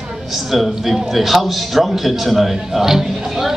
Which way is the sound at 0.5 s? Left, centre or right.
Centre.